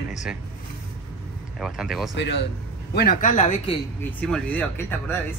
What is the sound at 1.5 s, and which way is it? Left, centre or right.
Speech, centre.